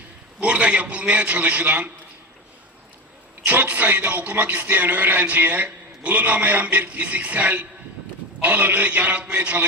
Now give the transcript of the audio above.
Burada yapılmaya çalışılan çok sayıda okumak isteyen öğrenciye bulunamayan bir fiziksel alanı yaratmaya çalışılan.